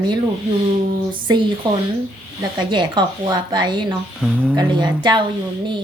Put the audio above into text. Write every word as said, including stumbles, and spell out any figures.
มีลูกอยู่สี่คน แล้วก็แยกครอบครัวไปเนาะ ก็เหลือเจ้าอยู่นี่